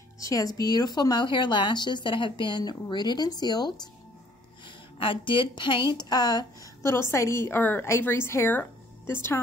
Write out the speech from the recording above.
She has beautiful mohair lashes that have been rooted and sealed. I did paint little Sadie or Avery's hair this time.